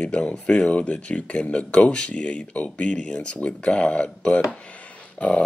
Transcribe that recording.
Don't feel that you can negotiate obedience with God, but